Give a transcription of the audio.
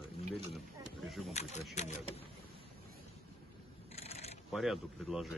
Немедленным режимом прекращения огня. По ряду предложений.